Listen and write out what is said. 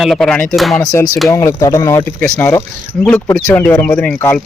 போகிற அனைத்து விதமான சேல்ஸ் வீடியோ உங்களுக்கு தொடர்ந்து நோட்டிஃபிகேஷன் வரும். உங்களுக்கு பிடிச்ச வண்டி வரும்போது நீங்கள் கால்.